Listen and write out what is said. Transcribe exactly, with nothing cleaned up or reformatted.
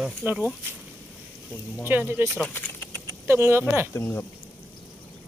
នៅរស់ជើនេះដូចស្រស់ទៅងើបណា ទៅងើប។